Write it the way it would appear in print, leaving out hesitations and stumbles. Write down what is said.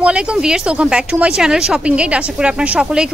আলাইকুম viewers, welcome back to my channel Shopping Guide. আশা করি আপনারা সকলেই।